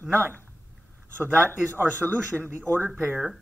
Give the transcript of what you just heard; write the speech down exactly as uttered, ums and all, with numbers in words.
nine. So that is our solution, the ordered pair.